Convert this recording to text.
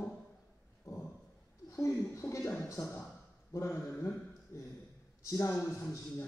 후계자 목사가 뭐라 하냐면은, 지나온 30년.